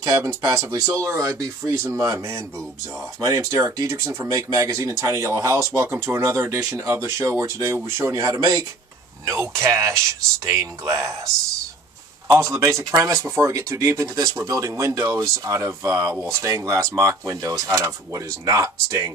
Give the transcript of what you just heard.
Cabin's passively solar, I'd be freezing my man boobs off. My name's Derek Diedricksen from Make Magazine and Tiny Yellow House. Welcome to another edition of the show where today we'll be showing you how to make no cash stained glass. Also, the basic premise, before we get too deep into this, we're building windows out of, stained glass mock windows out of what is not stained